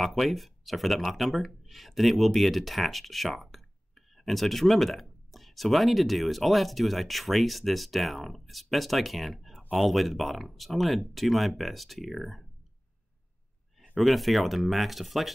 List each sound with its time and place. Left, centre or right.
0.0 s speech: centre
13.9 s speech: centre